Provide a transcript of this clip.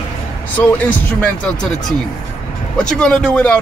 So instrumental to the team. What you gonna do without